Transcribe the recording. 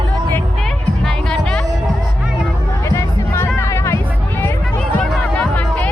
দেখতে নায়িকাটা। এটা হচ্ছে মালদার হাই স্কুলের মাঠে।